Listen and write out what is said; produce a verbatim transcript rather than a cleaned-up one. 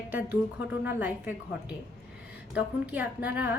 একটা দুর্ঘটনা লাইফে ঘটে, তখন কি আপনারা